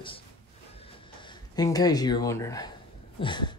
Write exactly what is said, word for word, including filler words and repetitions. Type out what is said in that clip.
In case you were wondering.